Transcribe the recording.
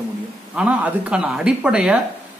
முடியும். ஆனா அதுக்கான அடிப்படையை